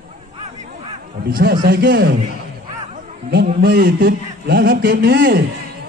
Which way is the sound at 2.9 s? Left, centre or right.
Right.